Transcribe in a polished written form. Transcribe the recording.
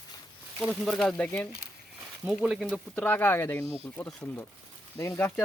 কত সুন্দর গাছ দেখেন, মুকুলে কিন্তু পুত্র আগা আগে দেখেন মুকুল কত সুন্দর। দেখেন গাছটি।